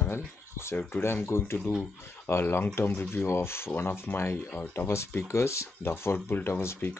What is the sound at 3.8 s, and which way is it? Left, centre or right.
Speech, left.